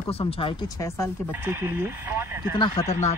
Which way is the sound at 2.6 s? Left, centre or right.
Centre.